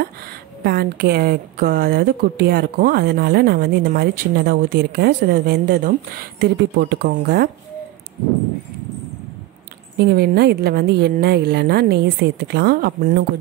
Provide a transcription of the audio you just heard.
Pan cake அதாவது குட்டியாக இருக்கும், அதனால் நான் வந்து இந்த மாதிரி சின்னதாக ஊற்றிருக்கேன். ஸோ அதை வெந்ததும் திருப்பி போட்டுக்கோங்க. நீங்கள் வேணுன்னா இதில் வந்து எண்ணெய் இல்லைன்னா நெய் சேர்த்துக்கலாம். அப்படின்னு கொஞ்சம்.